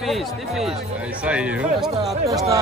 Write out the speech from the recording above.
Fixe, tem fixe. É isso aí, viu?